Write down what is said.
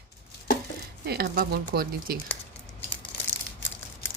นี่อัปมงคลจริงๆ